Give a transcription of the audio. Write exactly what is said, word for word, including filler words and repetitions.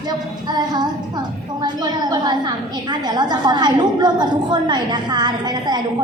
เรียกอะไรคะฝั่งตรงนั้นมีอะไร กดบัตรสามเอ็ด อ่ะเดี๋ยวเราจะขอถ่ายรูปรวมกับทุกคนหน่อยนะคะเดี๋ยวให้นักแสดงทุกคน